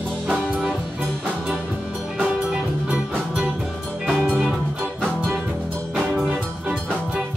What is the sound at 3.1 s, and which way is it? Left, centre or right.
Music, centre.